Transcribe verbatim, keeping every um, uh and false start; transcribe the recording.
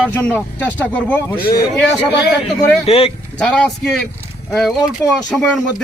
জন্য চেষ্টা করব। এই আশাবাদ ব্যক্ত করে যারা আজকে আহ, অল্প সময়ের মধ্যে।